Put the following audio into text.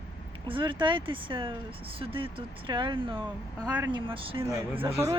Звертайтеся сюди, тут реально гарні машини. За Да, ви може.